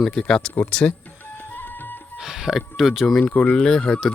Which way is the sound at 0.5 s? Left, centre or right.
Left.